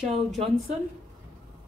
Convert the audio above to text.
Johnson.